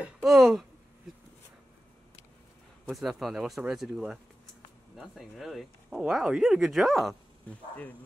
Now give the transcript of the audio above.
Oh. What's left on there? What's the residue left? Nothing really. Oh wow, you did a good job. Dude.